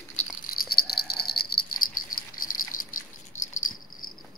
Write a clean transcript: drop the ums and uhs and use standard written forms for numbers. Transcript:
Good.